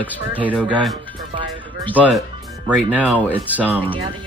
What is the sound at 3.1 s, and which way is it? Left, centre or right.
Speech, centre.